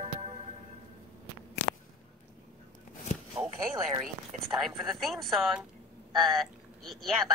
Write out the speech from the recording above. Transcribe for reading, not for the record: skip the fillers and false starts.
Okay, Larry, it's time for the theme song. Yeah,